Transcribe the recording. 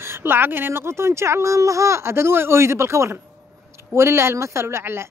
Lacag inay noqotoon jeclaan lahaa. Haddad way oyda, bal ka waran. Walilaahi almathalu laclaa.